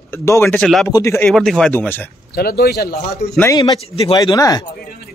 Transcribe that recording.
2 घंटे चल रहा, आपको एक बार दिखवा दूं मैं सर। चलो दो ही चल रहा। नहीं, मैं दिखवाई दूं ना।